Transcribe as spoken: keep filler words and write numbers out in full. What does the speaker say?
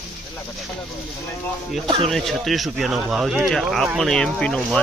એકસો ને છત્રીસ રૂપિયાનો ભાવ છે. આ પણ એમપીનો માલ.